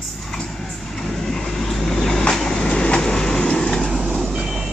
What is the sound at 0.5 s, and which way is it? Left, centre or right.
Vehicle, centre.